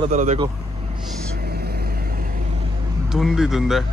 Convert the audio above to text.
तरफ देखो धुंध ही धुंध है।